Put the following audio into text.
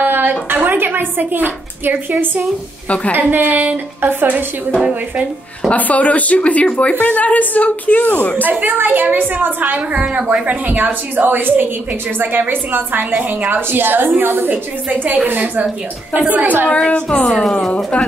I want to get my second ear piercing. Okay. And then a photo shoot with my boyfriend. A photo shoot with your boyfriend? That is so cute. I feel like every single time her and her boyfriend hang out, she's always taking pictures. Like every single time they hang out, she shows me all the pictures they take and they're so cute. That's adorable. That